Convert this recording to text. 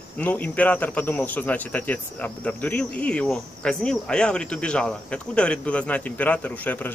Ну, император подумал, что значит отец обдурил, и его казнил, а я, говорит, убежала. И откуда, говорит, было знать императору, что я проживу?